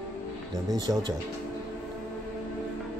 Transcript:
两边削角。